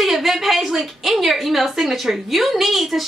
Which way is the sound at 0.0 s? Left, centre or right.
Centre.